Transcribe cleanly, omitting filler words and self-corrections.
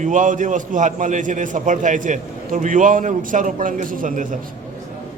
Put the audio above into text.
યુવાઓ જે વસ્તુ હાથમાં લે છે તે સફળ થાય છે, તો યુવાઓને વૃક્ષારોપણ અંગે શું સંદેશ આપશો?